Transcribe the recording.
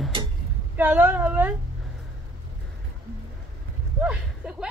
Calor, a ver. Se fue.